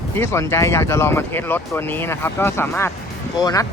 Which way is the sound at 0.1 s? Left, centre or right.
Centre.